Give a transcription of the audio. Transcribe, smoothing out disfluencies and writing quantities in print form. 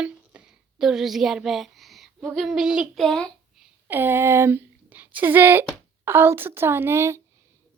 Dur Rüzgar be. Bugün birlikte size 6 tane.